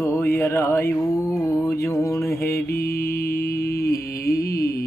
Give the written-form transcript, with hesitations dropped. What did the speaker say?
यरायु जूण heavy.